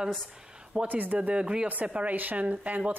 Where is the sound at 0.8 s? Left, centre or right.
Right.